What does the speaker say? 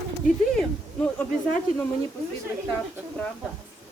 Іди. Ну, обов'язково мені по світлих тапках, правда?